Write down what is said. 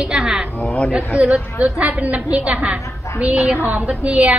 ริกอะค่ะ อ๋อนี่ครับ ก็คือรสชาติเป็นน้ำพริกอะค่ะ มีหอมกระเทียม